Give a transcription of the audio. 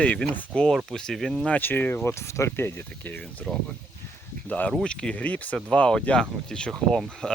Він в корпусі, він наче от в торпеді такий він зроблений. Да, ручки, гріпси, два одягнуті чохлом.